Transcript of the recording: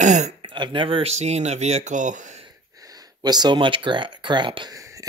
I've never seen a vehicle with so much crap.